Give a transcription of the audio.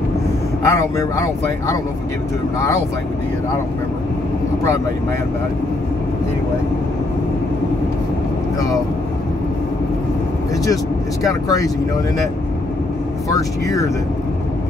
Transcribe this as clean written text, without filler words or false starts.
I don't remember. I don't know if we give it to him or not. I don't think we did. I don't remember. I probably made him mad about it. Anyway, it's kind of crazy, you know. And then that first year that